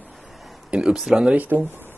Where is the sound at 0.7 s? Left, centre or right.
Centre.